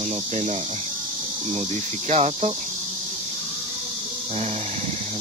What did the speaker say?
Hanno appena modificato.